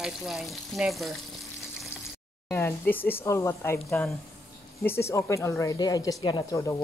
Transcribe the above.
White wine. Never. And this is all what I've done. This is open already. I just gonna throw the